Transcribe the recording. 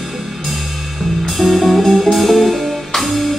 (no speech)